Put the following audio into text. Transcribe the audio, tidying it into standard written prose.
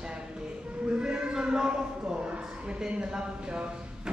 Share with you. Within the love of God. Within the love of God.